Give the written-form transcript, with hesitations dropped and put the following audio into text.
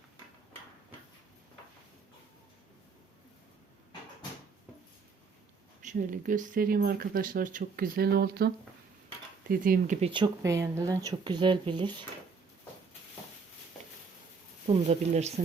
Şöyle göstereyim arkadaşlar, çok güzel oldu. Dediğim gibi çok beğenilen çok güzel bir lif. Bunu da bilirsiniz.